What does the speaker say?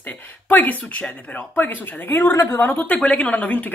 Poi che succede però? Poi che succede? Che in urna due vanno tutte quelle che non hanno vinto i